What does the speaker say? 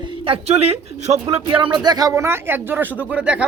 Actually সবগুলো pair আমরা দেখাবো না, এক জোড়া শুধু করে দেখাবো।